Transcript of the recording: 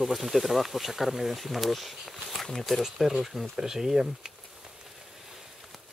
Bastante trabajo sacarme de encima los puñeteros perros que me perseguían.